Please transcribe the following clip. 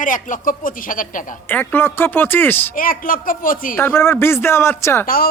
1,25,000 টাকা। 1,25,000? 1,25,000। তারপর আবার বীজ দেওয়া বাচ্চা। তাও।